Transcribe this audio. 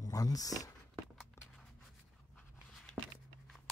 Once.